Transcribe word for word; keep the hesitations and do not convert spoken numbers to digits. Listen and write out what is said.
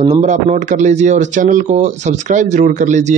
Number आप note कर लीजिए और चैनल को सब्सक्राइब जरूर कर लीजिए।